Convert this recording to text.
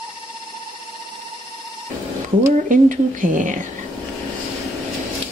Pour into pan.